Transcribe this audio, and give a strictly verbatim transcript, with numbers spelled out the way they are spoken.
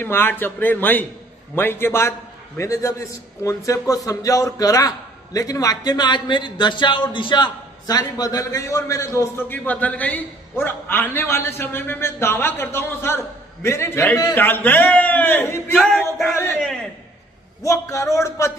मार्च, अप्रैल, मई, मई के बाद मैंने जब इस कॉन्सेप्ट को समझा और करा, लेकिन वाकई में आज मेरी दशा और दिशा सारी बदल गई और मेरे दोस्तों की बदल गई। और आने वाले समय में मैं दावा करता हूं सर, मेरी टीम में वो करोड़पति।